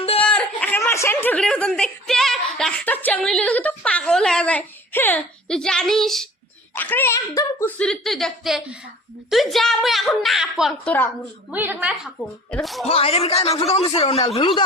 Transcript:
সুন্দর, একে মাসান ঠুকরির মতন দেখতে, রাস্তার চাংড়ি দেখে তো পাগল হয়ে যায়। হ্যাঁ, তুই জানিস, এখন একদম কুসুরিত তুই দেখতে। তুই যা, মুই এখন না পাং তোর আগুন, মুই এরকম না থাকুম। হয়, এটা কাই মাংস দোকান দিছে রে, ভেলুদা।